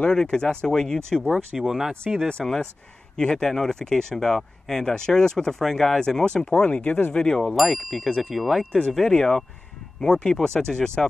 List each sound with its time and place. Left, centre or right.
0.2 s speech: centre
1.3 s speech: centre
2.2 s speech: centre
7.2 s speech: centre
7.5 s speech: centre
8.9 s speech: centre